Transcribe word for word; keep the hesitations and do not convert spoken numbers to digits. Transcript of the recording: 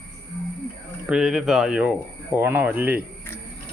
പേര് തായോ, ഓണമല്ലേ?